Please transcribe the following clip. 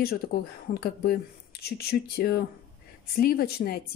Вижу такой, он как бы чуть-чуть сливочный.